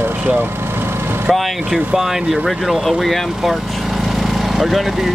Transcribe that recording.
So trying to find the original OEM parts are going to be